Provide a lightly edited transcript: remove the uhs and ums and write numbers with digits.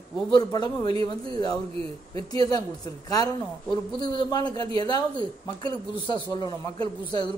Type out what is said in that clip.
ஒவ்வொரு படமும் வெளியே வந்து அவருக்கு வெற்றியை தான் கொடுத்துருக்கு. காரணம், ஒரு புதுவிதமான கதை ஏதாவது மக்களுக்கு புதுசாக சொல்லணும், மக்கள் புதுசாக.